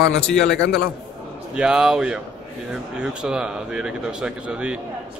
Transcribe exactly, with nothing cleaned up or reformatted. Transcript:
Þennan Svíaleik endanlega? Já, já, ég, ég hugsa það, að því er ekkert að svekkja sig á því.